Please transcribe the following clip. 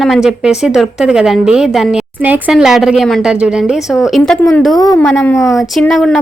అని చెప్పేసి దొరుకుతుంది కదండి, దాన్ని snakes and ladder game అంటారు చూడండి. సో ఇంతకుముందు మనము చిన్నగా ఉన్న